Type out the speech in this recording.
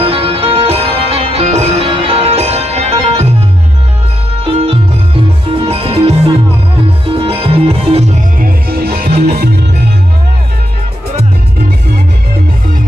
(no speech)